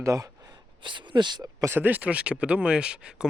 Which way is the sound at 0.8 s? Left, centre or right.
Right.